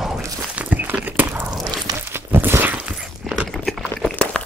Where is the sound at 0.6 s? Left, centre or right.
Right.